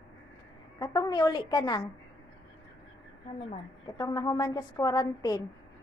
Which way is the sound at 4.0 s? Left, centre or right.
Centre.